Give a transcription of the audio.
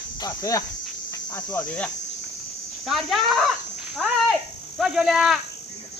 પાછો યા. આ શું આવ્યું યા? કાળિયા! એય! તો જો લ્યા.